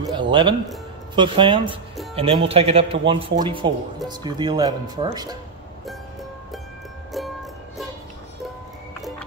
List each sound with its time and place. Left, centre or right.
0.1 s speech: centre
7.2 s music: centre